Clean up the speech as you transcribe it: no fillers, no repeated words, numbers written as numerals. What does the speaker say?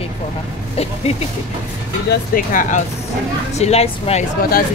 For her. You just take her out. She likes rice, but as